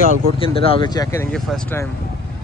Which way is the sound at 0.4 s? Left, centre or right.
Centre.